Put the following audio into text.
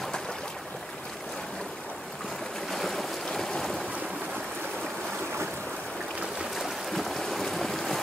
(no speech)